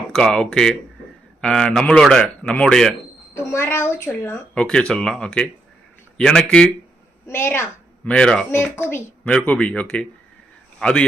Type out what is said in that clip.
ஆப்கா, okay. நம்மளோட, நம்முடைய. துமாராவும் சொல்லலாம். ஓகே, சொல்லலாம். ஓகே. எனக்கு? மேரா. மேரா. மேற்கோபி. மேற்கோபி, ஓகே. அது.